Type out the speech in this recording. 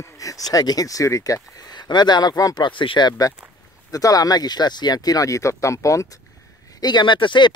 Szegény szürike. A Medának van praxis ebbe. De talán meg is lesz ilyen, kinagyítottam pont. Igen, mert te szépen.